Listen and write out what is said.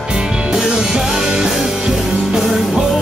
We're.